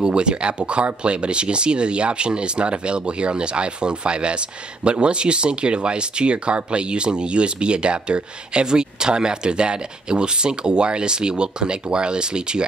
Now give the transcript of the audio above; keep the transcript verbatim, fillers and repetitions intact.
With your Apple CarPlay, but as you can see that the option is not available here on this iPhone five S. But once you sync your device to your CarPlay using the U S B adapter, every time after that it will sync wirelessly, it will connect wirelessly to your